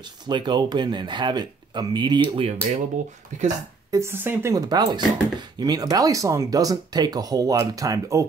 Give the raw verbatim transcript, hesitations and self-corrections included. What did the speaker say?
Flick open and have it immediately available, because it's the same thing with a balisong. You mean a balisong doesn't take a whole lot of time to open.